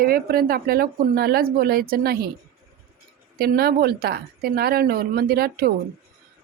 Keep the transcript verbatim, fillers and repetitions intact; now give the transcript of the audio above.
वेळेपर्यंत आपल्याला कुणालाच बोलायचं नाही. ते न बोलता ते नारळ नेऊन मंदिरात ठेवून.